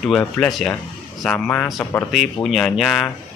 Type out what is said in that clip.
12 ya, sama seperti punyanya.